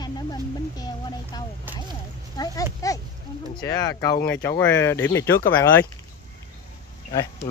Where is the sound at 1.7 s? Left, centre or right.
Centre.